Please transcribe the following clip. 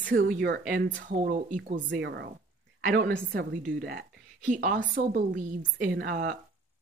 Till your end total equals zero. I don't necessarily do that. He also believes in a